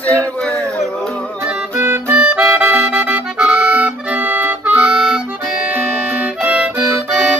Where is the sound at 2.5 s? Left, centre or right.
Right; by 3.9 s centre.